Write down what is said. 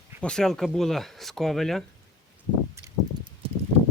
Посилка була з Ковеля.